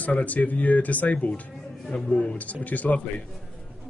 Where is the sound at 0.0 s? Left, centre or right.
Left.